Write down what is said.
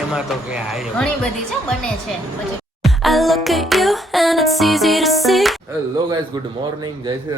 એમાં તો કે હાય. ઘણી બધી છે, બને છે પછી. I look at you and it's easy to see. Hello guys, good morning, જય શ્રી.